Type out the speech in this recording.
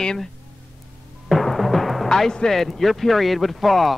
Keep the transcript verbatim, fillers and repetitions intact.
I said your period would fall.